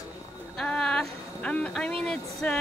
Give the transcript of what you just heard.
I mean, it's.